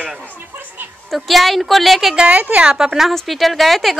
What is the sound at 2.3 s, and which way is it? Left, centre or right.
Speech, right.